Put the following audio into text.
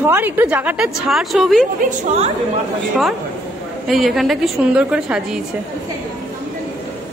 সর একটু জায়গাটা ছাড় ছবি সর। এই এখানটা কি সুন্দর করে সাজিয়েছে।